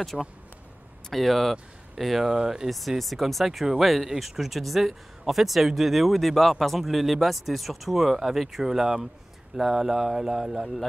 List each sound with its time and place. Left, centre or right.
0.1 s speech: centre
2.3 s speech: centre
3.0 s speech: centre
3.6 s speech: centre